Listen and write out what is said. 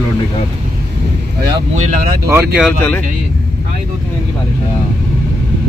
लौटने का। यार मुझे लग रहा है और क्या हाल चाल है? हाँ, ये 2-3 दिन की बारिश है। हाँ।